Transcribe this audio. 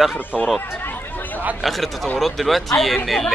آخر التطورات؟ آخر التطورات دلوقتي ان.